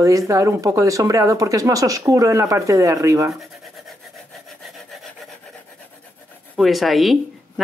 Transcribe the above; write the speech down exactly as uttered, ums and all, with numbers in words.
Podéis dar un poco de sombreado porque es más oscuro en la parte de arriba. Pues ahí.